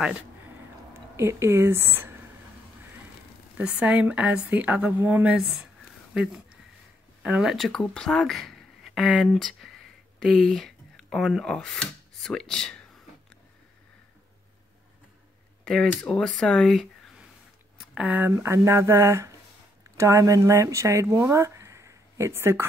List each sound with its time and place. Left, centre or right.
0.9 s speech: right
3.5 s a woman's voice: centre
5.4 s speech: centre
7.2 s speech: centre
15.6 s speech: centre
17.7 s a sound: centre
18.3 s speech: right